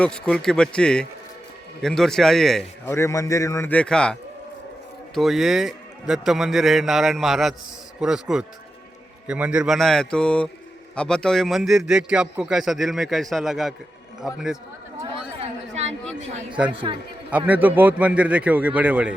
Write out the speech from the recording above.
लोग स्कूल की बच्ची इंदौर से आई है और ये मंदिर इन्होंने देखा, तो ये दत्त मंदिर है, नारायण महाराज पुरस्कृत ये मंदिर बना है। तो आप बताओ, ये मंदिर देख के आपको कैसा, दिल में कैसा लगा आपने? शांति मिली। शांति। आपने तो बहुत मंदिर देखे होंगे बड़े बड़े।